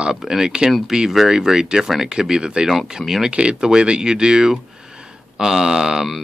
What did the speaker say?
And it can be very, very different. It could be that they don't communicate the way that you do.